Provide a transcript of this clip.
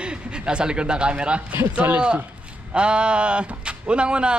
Nasa likod ng camera. So, unang-una,